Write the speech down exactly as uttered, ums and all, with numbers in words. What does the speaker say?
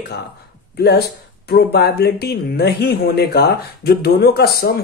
का plus probability नहीं होने का, जो दोनों का सम।